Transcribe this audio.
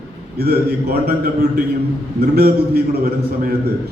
ഇത് ഈ ക്വാണ്ടം കമ്പ്യൂട്ടിങ്ങും നിർമ്മിത ബുദ്ധിയും കൂടെ വരുന്ന സമയത്ത്.